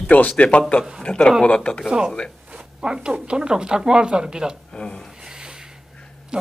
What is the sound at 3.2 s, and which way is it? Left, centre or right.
Speech, centre.